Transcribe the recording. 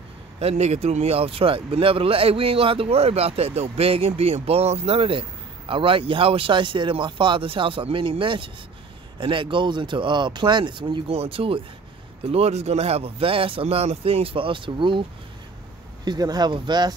That nigga threw me off track. But nevertheless, hey, we ain't gonna have to worry about that though. Begging, being bums, none of that. All right, Yahawashi said in my father's house are many mansions. And that goes into planets when you go into it. The Lord is going to have a vast amount of things for us to rule. He's going to have a vast